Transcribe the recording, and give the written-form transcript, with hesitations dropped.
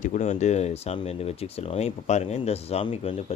கூட வந்து சாமி வந்து வச்சுக்க சொல்லுவாங்க. இப்போ பாருங்கள், இந்த சாமிக்கு வந்து.